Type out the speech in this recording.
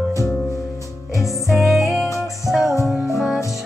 Is saying so much.